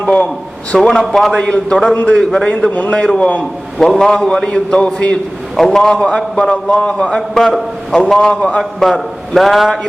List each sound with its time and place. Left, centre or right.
0.8 s a man's voice: centre
1.4 s a man's voice: left
1.7 s a man's voice: centre
5.5 s a man's voice: centre
7.3 s a man's voice: centre
8.1 s a man's voice: centre
8.8 s a man's voice: centre